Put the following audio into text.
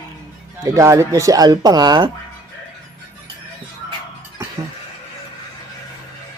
Nagalit niyo si Alpang ha.